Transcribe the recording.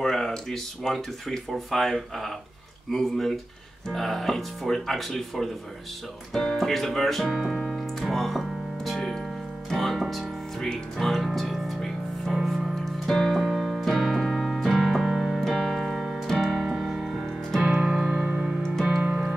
For this 1, 2, 3, 4, 5 movement, it's for actually for the verse. So here's the verse. 1, 2, 1, 2, 3, 1, 2, 3, 4, 5.